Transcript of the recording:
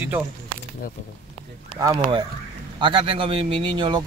Vamos a ver. Acá tengo mi niño loco.